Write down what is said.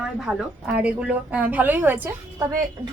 ভালো। আর এগুলো ভালোই হয়েছে, তবে।